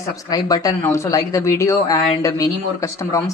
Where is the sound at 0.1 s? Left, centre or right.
Centre.